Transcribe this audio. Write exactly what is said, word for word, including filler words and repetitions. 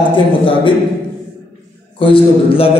के मुताबिक कोई इसको धुंधला।